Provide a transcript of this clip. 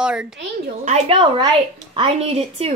Angels? I know, right? I need it too.